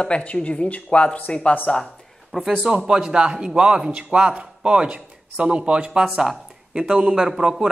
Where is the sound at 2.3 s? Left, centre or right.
Centre.